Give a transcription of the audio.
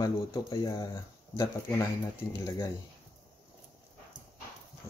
Maluto kaya dapat unahin natin ilagay.